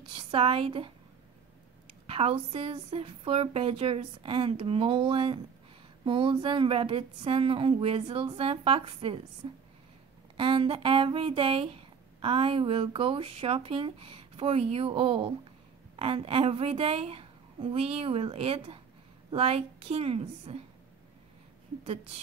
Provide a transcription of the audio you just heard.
Side houses for badgers and moles and rabbits and weasels and foxes. And every day I will go shopping for you all, and every day we will eat like kings. The